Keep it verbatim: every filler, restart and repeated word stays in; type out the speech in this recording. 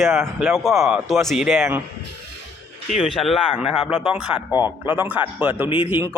แล้วก็ตัวสีแดง ที่อยู่ชั้นล่างนะครับ เราต้องขัดออก เราต้องขัดเปิดตรงนี้ทิ้ง